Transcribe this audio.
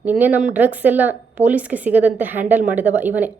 ನಿನ್ನೆ ನಮ್ಮ ಡ್ರಗ್ಸ್ ಎಲ್ಲ ಪೊಲೀಸ್ಗೆ ಸಿಗದಂತೆ ಹ್ಯಾಂಡಲ್ ಮಾಡಿದವ ಇವನೇ.